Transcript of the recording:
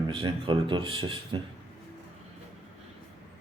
Evimizin koridor hissəsidir.